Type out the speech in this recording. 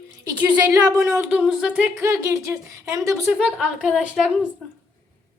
250 abone olduğumuzda tekrar geleceğiz. Hem de bu sefer arkadaşlarımızla.